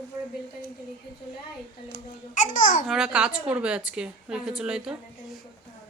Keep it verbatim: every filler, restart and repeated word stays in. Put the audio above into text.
উপরে বেলকানিতে রেখে চলে আয়, তাহলে ওরা যখন ওরা কাজ করবে আজকে, রেখে চলাই তো। টানাটানি করতে হবে।